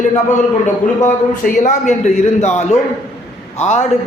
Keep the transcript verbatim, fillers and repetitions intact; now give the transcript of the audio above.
நபர்கள் கொண்ட குழுவாகவும் செய்யலாம் என்று இருந்தாலும் ஆடு.